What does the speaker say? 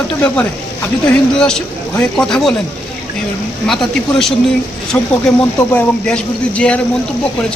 একটা ব্যাপারে আপনি তো হিন্দুরা হয়ে কথা বলেন, মাতা ত্রিপুরা সুন্দরী সম্পর্কে মন্তব্য এবং দেশ বিরোধী যে হারে মন্তব্য করেছে।